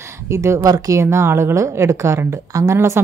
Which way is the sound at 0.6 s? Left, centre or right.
Right.